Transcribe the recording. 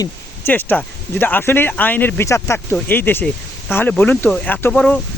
চেষ্টা। যদি আসলে আইনের বিচার থাকতো এই দেশে, তাহলে বলুন তো এত বড়